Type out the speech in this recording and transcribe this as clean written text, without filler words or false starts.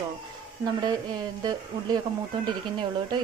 നമ്മുടെ ഇത് ഉള്ളിയൊക്കെ മൂത്തോണ്ടിരിക്കുന്നേ ഉള്ളൂ കേട്ടോ.